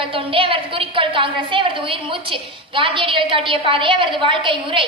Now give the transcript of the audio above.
தொண்டே அவரது குறிக்கோள், காங்கிரஸே அவரது உயிர் மூச்சு. காந்தியடிகள் காட்டிய பாதையே அவரது வாழ்க்கை உரை.